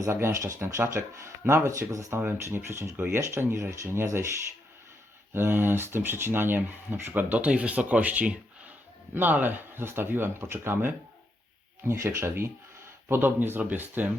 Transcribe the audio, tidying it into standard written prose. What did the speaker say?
Zagęszczać ten krzaczek. Nawet się go zastanawiam, czy nie przyciąć go jeszcze niżej, czy nie zejść z tym przycinaniem na przykład do tej wysokości. No ale zostawiłem, poczekamy. Niech się krzewi. Podobnie zrobię z tym.